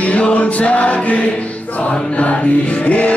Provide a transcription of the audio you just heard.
untergeht, sondern die